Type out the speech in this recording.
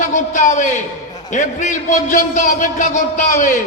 করতে হবে, এপ্রিল পর্যন্ত অপেক্ষা করতে হবে।